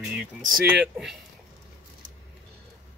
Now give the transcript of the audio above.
You can see it.